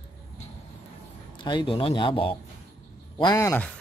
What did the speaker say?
Thấy tụi nó nhả bọt quá nè.